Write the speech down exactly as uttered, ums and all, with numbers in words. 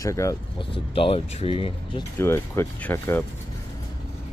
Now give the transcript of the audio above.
Check out what's the Dollar Tree. Just do a quick checkup.